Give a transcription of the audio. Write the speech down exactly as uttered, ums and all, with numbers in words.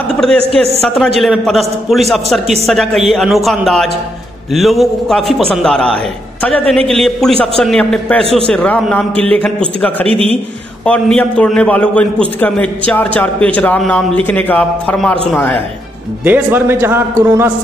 मध्य प्रदेश के सतना जिले में पदस्थ पुलिस अफसर की सजा का ये अनोखा अंदाज लोगों को काफी पसंद आ रहा है। सजा देने के लिए पुलिस अफसर ने अपने पैसों से राम नाम की लेखन पुस्तिका खरीदी और नियम तोड़ने वालों को इन पुस्तिका में चार चार पेज राम नाम लिखने का फरमान सुनाया है। देश भर में जहां कोरोना।